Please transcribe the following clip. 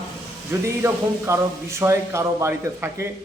যদি এইরকম কারো বিষয় কারো বাড়িতে থাকে।